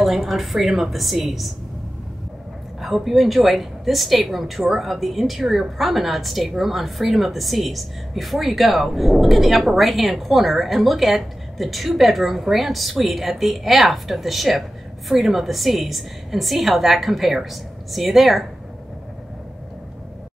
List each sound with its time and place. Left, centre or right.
0.0 s a woman's voice: centre
2.8 s a woman's voice: centre